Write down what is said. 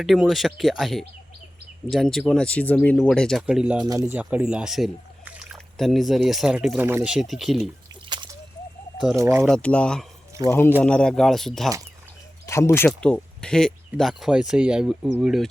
SRTमुळे शक्य आहे. ज्यांची कोणाची जमीन ओढ्याच्या कडीला, नालीच्या कडीला असेल, त्यांनी जर SRTप्रमाणे शेती केली तर वावरातला वाहून जाणारा गाळसुद्धा थांबू शकतो. हे दाखवायचं या व्हिडिओ.